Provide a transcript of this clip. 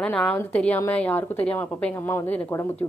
ஆனால் நான் வந்து தெரியாமல், யாருக்கும் தெரியாமல் அப்பப்போ எங்கள் அம்மா வந்து எனக்கு குடம்பு ஊற்றி.